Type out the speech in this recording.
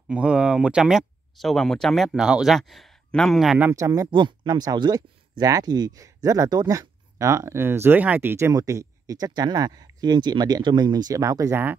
100 m, sâu vào 100 m, nở hậu ra 5.500 m vuông, 5 sào rưỡi. Giá thì rất là tốt nhá. Đó, dưới 2 tỷ trên 1 tỷ thì chắc chắn là khi anh chị mà điện cho mình, mình sẽ báo cái giá.